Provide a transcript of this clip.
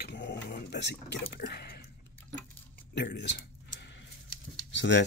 Come on, Bessey, get up here. There it is. So that